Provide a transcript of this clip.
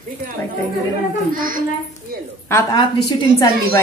काय काय गरम होतंय. आता आपली शूटिंग चालली बाई.